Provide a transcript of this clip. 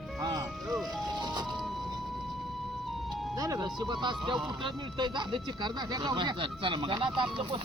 हा. झालं का? नशिबात असल्यावर कुठं मिळतंय? झालं चिकार झाल्या गावड्या. चला मग. चला आता आपलं.